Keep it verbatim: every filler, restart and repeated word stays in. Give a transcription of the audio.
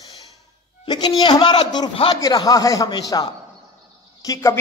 लेकिन ये हमारा दुर्भाग्य रहा है हमेशा कि कभी।